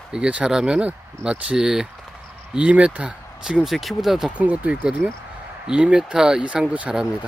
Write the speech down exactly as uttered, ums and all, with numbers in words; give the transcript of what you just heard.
이게 자라면은 마치 이 미터, 지금 제 키보다 더 큰 것도 있거든요. 이 미터 이상도 자랍니다.